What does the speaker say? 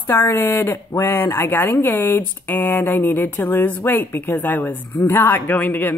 Started when I got engaged and I needed to lose weight because I was not going to get